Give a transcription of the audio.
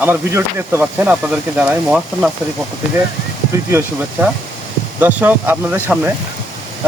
আমার ভিডিওটি দেখতে পাচ্ছেন, আপনাদেরকে জানাই মহাস্থান নার্সারির পক্ষ থেকে প্রীতি ও শুভেচ্ছা। দর্শক, আপনাদের সামনে